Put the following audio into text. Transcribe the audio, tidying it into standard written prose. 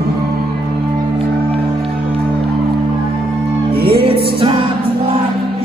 It's times like